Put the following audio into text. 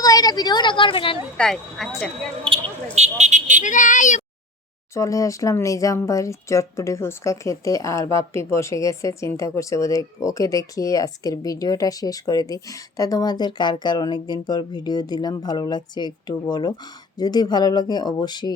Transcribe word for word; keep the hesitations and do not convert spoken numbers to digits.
এটা ভিডিওটা করবেন আন্টি। তাই, আচ্ছা। চলে আসলাম নিজামবাড়ির চটপটি ফুচকা খেতে। আর বাপ্পি বসে গেছে, চিন্তা করছে ওদের ওকে দেখিয়ে আজকের ভিডিওটা শেষ করে দিই। তা তোমাদের কার কার অনেক দিন পর ভিডিও দিলাম, ভালো লাগছে একটু বলো। যদি ভালো লাগে অবশ্যই।